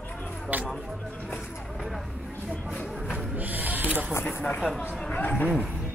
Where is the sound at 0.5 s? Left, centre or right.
Right.